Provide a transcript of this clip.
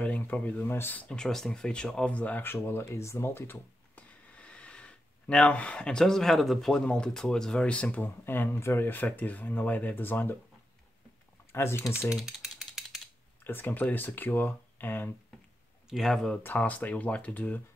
Probably the most interesting feature of the actual wallet is the Multitool. Now, in terms of how to deploy the Multitool, it's very simple and very effective in the way they've designed it. As you can see, it's completely secure and you have a task that you would like to do.